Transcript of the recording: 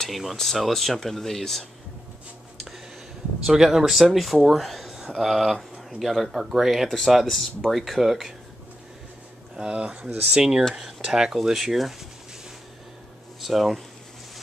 Ones. So let's jump into these. So we got number 74. We got our gray anthracite. This is Bray Cook. He's a senior tackle this year. So